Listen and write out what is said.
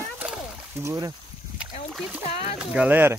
Segura. É um pintado. Galera.